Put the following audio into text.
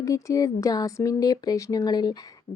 പ്രത്യേകിച്ച് ജാസ്മിന്റെ പ്രശ്നങ്ങളിൽ.